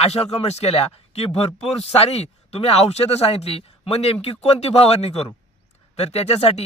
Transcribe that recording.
अशा कमेंट्स केल्या की भरपूर सारी तुम्ही औषधं सांगितली, मग नेमकी कोणती फवारणी करू? तर त्याच्यासाठी.